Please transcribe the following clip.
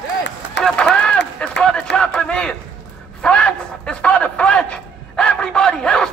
Japan is for the Japanese. France is for the French. Everybody, who's